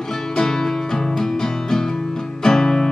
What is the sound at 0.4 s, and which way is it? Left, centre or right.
Music, centre.